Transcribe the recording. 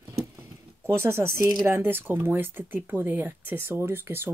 Cosas así grandes como este tipo de accesorios que son.